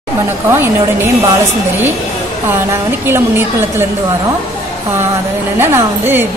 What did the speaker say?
வணக்கம், என்னோட நேம் பாலசுந்தரி. நாங்கள் வந்து கீழே முன்னீர்பள்ளத்துலேருந்து வரோம். அது என்னென்னா, நான் வந்து